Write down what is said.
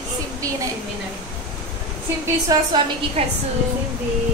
চিম্পি নাই। চিম্পি, চোৱা চোৱা, আমি কি খাইছো।